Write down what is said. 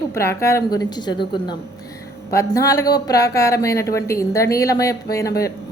ప్రాకారం గురించి చదువుకుందాం. 14వ ప్రాకారమైనటువంటి ఇంద్రనీలమయమైన.